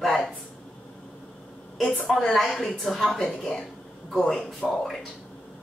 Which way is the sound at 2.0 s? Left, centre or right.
Centre.